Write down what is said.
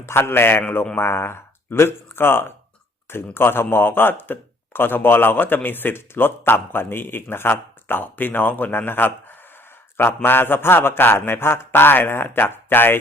พัดแรงลงมาลึกก็ ถึงกทมก็กทมเราก็จะมีสิทธิ์ลดต่ำกว่านี้อีกนะครับตอบพี่น้องคนนั้นนะครับ กลับมาสภาพอากาศในภาคใต้นะฮะจากใจ